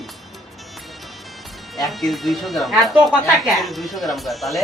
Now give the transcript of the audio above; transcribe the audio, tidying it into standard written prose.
1 KG 200 গ্রাম। এত কথা কে? 1 KG 200 গ্রাম করে তাহলে।